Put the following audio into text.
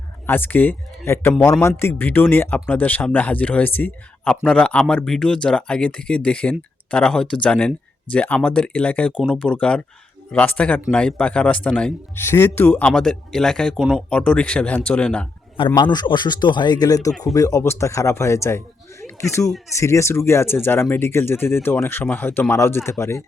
আজকে একটা মর্মান্তিক ভিডিও নিয়ে আপনাদের সামনে হাজির হয়েছি। আপনারা আমার ভিডিও যারা আগে থেকে দেখেন তারা হয়তো জানেন যে আমাদের এলাকায় কোনো প্রকার রাস্তাঘাট নাই, পাকা রাস্তা নাই, সেহেতু আমাদের এলাকায় কোনো অটোরিকশা ভ্যান চলে না। আর মানুষ অসুস্থ হয়ে গেলে তো খুবই অবস্থা খারাপ হয়ে যায়। কিছু সিরিয়াস রুগী আছে যারা মেডিকেল যেতে যেতে অনেক সময় হয়তো মারাও যেতে পারে।